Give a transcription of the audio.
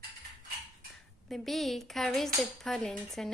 The bee carries the pollen to an